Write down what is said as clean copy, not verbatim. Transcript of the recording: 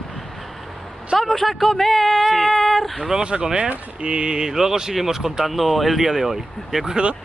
¡Vamos a comer! Sí, nos vamos a comer y luego seguimos contando el día de hoy, ¿de acuerdo?